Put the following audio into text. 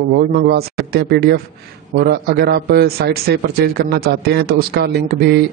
वो भी मंगवा सकते हैं PDF। और अगर आप साइट से परचेज करना चाहते हैं तो उसका लिंक भी